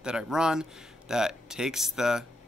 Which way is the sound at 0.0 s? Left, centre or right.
Centre.